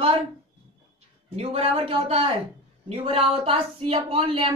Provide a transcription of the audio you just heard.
New बराबर क्या होता है? न्यू बराबर होता है सी अपॉन।